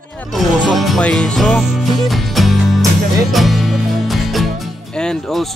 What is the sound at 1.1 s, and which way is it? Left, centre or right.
Speech, centre.